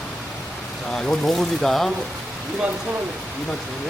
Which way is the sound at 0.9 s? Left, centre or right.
Centre.